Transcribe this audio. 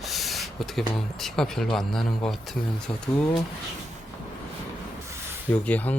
어떻게 보면 티가 별로 안 나는 것 같으면서도 여기 한